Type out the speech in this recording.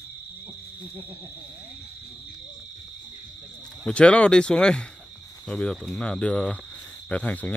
Một chế đâu đi xuống đây. Rồi bây giờ Tuấn là đưa bé Thành xuống nhà.